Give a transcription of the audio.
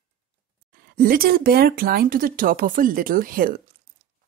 Little Bear climbed to the top of a little hill.